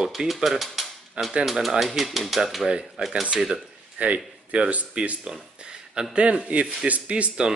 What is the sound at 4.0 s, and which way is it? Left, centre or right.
A man's voice, right.